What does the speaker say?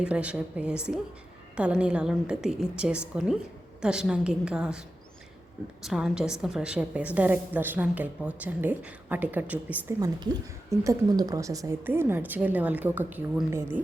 Fresh అయిపోయేసి తలనీలాలు ఉంటే ఇచ్చేసుకొని దర్శనానికి ఇంకా స్నానం చేసుకొని ఫ్రెష్ అయిపోయేసి డైరెక్ట్ దర్శనానికి వెళ్ళిపోవచ్చండి. ఆ టికెట్ చూపిస్తే మనకి ఇంతకుముందు ప్రాసెస్ అయితే నడిచి వెళ్ళే వాళ్ళకి ఒక క్యూ ఉండేది.